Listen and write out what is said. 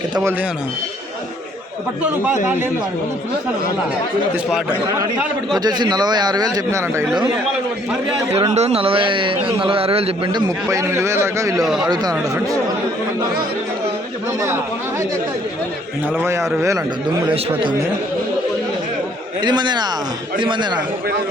కింద బోల్తే ना. స్పాట్ వచ్చేసి 46,000 చెప్పినారంట వీళ్ళు. ఈ రెండు 46,000 చెప్పింటే 38,000 దాకా వీళ్ళు అడుగుతున్నారంట ఫ్రెండ్స్. 46,000 అంట. దుమ్ము లేచిపోతుంది. ఇది మందేనా? ఇది మందేనా?